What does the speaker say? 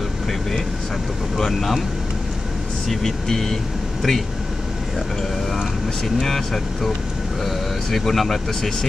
Preve 1.6 CVT 3. Ya. Mesinnya 1600 cc.